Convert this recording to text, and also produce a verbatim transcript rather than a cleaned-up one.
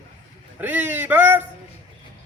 Reverse.